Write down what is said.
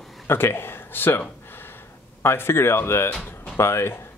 Okay, so I figured out that by